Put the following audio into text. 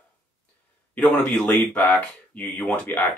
You don't want to be laid back. You want to be active.